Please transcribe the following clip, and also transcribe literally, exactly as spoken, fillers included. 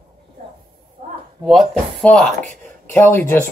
What the fuck? What the fuck? Kelly just